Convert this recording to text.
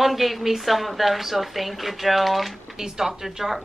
Joan gave me some of them, so thank you, Joan. These Dr. Jart